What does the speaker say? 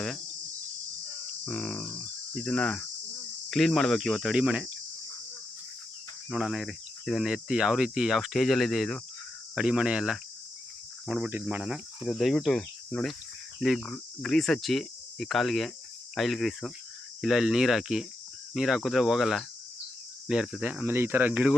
ಇದನ್ನು ಕ್ಲೀನ್ ಮಾಡಬೇಕು ಇವತ್ತು ಅಡಿಮಣೆ. ನೋಡೋಣ ಇರಿ, ಇದನ್ನು ಎತ್ತಿ ಯಾವ ರೀತಿ ಯಾವ ಸ್ಟೇಜಲ್ಲಿದೆ ಇದು ಅಡಿಮಣೆ ಎಲ್ಲ ನೋಡ್ಬಿಟ್ಟು ಇದು ಮಾಡೋಣ. ಇದು ದಯವಿಟ್ಟು ನೋಡಿ, ಇಲ್ಲಿ ಗ್ರೀಸ್ ಹಚ್ಚಿ ಈ ಕಾಲಿಗೆ ಆಯಿಲ್ ಗ್ರೀಸು, ಇಲ್ಲ ಇಲ್ಲಿ ನೀರು ಹಾಕಿ, ನೀರು ಹಾಕಿದ್ರೆ ಹೋಗಲ್ಲ, ಇಲ್ಲೇ ಇರ್ತದೆ. ಆಮೇಲೆ ಈ ಥರ ಗಿಡಗಳು.